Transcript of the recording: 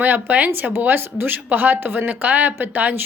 Моя пенсія, бо у вас дуже багато виникає питань.